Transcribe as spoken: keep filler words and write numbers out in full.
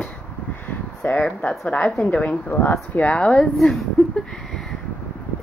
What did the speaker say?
So that's what I've been doing for the last few hours.